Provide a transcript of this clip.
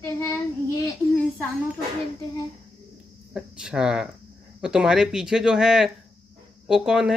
हैं, ये इंसानों को खेलते हैं। अच्छा, और तुम्हारे पीछे जो है वो कौन है?